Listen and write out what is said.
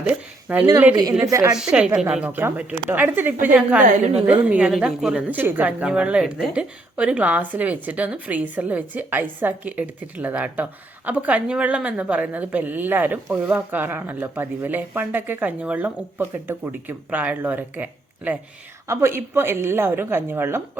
നല്ല രീതിയിൽ ഫ്രഷ് ആയിട്ട് തന്നെ ഇരിക്കാൻ പറ്റും കേട്ടോ. അടുത്ത ടിപ്പ് ഞാൻ കാണിക്കുന്നത് നിങ്ങളും ഈ ഒരു രീതിയിലൊന്ന് കഞ്ഞിവെള്ളം എടുത്തിട്ട് ഒരു ഗ്ലാസ്സിൽ വെച്ചിട്ട് ഒന്ന് ഫ്രീസറിൽ വെച്ച് ഐസാക്കി എടുത്തിട്ടുള്ളതാട്ടോ. അപ്പോൾ കഞ്ഞിവെള്ളം എന്ന് പറയുന്നത് ഇപ്പോൾ എല്ലാവരും ഒഴിവാക്കാറാണല്ലോ പതിവ് അല്ലേ. പണ്ടൊക്കെ കഞ്ഞിവെള്ളം ഉപ്പൊക്കെ ഇട്ട് കുടിക്കും പ്രായമുള്ളവരൊക്കെ അല്ലേ. അപ്പോൾ ഇപ്പോൾ എല്ലാവരും കഞ്ഞിവെള്ളം